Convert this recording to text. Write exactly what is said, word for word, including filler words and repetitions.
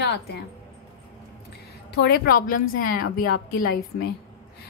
आते हैं। थोड़े प्रॉब्लम्स हैं अभी आपकी लाइफ में।